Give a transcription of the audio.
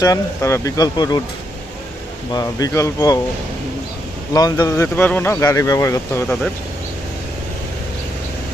চান তারা বিকল্প রুট বা বিকল্প লঞ্চ যেতে পারবো না, গাড়ি ব্যবহার করতে হবে তাদের।